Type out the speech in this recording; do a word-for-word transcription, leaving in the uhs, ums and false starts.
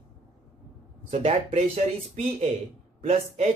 So that pressure is P A plus H.